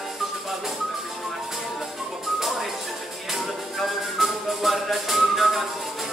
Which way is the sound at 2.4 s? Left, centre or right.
Centre.